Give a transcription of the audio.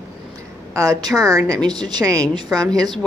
Turn, that means to change from his